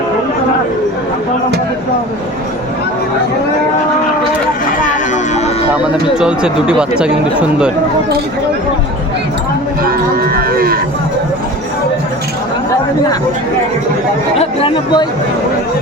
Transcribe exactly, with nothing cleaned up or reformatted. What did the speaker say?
দামাদামি চলছে, দুটি বাচ্চা কিন্তু সুন্দর। বিরানব্বই।